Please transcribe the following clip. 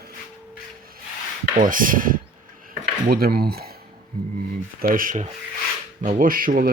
Ось. Будемо далі навощували.